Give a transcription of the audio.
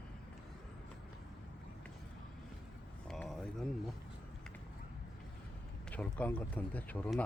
이건 뭐 졸강 같은데 졸은.